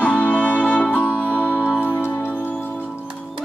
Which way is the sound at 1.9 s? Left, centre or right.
Left.